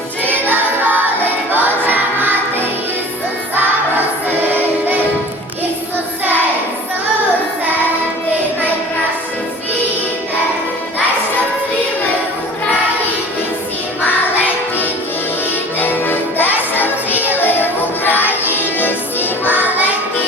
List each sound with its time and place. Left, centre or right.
1.5 s music: right
15.8 s music: left